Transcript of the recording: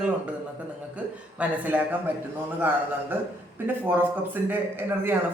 ഉണ്ട് എന്നൊക്കെ നിങ്ങൾക്ക് മനസ്സിലാക്കാൻ പറ്റുന്നു എന്ന് കാണുന്നുണ്ട്. പിന്നെ ഫോർ ഓഫ് കപ്സിന്റെ എനർജിയാണ്.